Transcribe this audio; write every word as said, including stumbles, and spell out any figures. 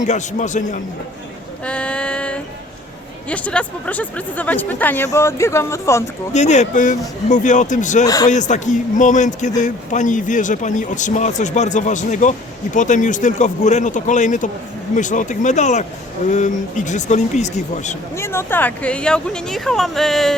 Sięgać marzeniami. Eee, jeszcze raz poproszę sprecyzować pytanie, bo odbiegłam od wątku. Nie, nie, y, mówię o tym, że to jest taki moment, kiedy pani wie, że pani otrzymała coś bardzo ważnego i potem już tylko w górę, no to kolejny to myślę o tych medalach ym, Igrzysk Olimpijskich właśnie. Nie, no tak, ja ogólnie nie jechałam e,